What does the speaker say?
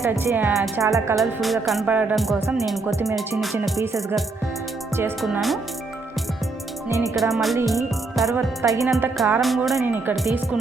చాలా కలర్ఫుల్గా కనపడటం కోసం నేను కొత్తిమీర చిన్న చిన్న పీసెస్గా చేసుకున్నాను. నేను ఇక్కడ మళ్ళీ తర్వాత తగినంత కారం కూడా నేను ఇక్కడ తీసుకున్నాను.